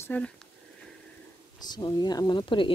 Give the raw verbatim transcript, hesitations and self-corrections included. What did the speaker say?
So yeah, I'm gonna put it in.